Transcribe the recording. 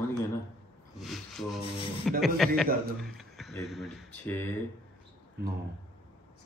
पहुंच गया ना, अब इसको 33 कर दो। एक मिनट, 6 9।